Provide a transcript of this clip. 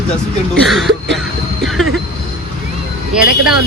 எனக்கு தான்.